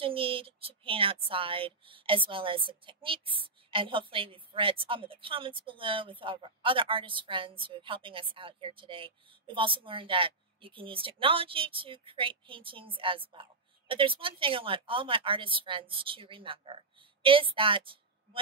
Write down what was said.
Need to paint outside, as well as some techniques. And hopefully we've read some of the comments below with our other artist friends who are helping us out here today. We've also learned that you can use technology to create paintings as well. But there's one thing I want all my artist friends to remember, is that